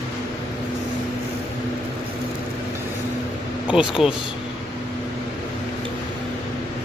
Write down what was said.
كسكس.